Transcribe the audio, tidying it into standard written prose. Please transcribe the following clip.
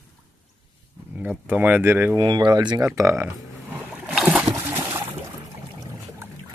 Engatou a malhadeira aí, o homem vai lá desengatar.